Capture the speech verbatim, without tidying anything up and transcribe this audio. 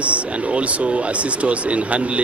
And also assist us in handling.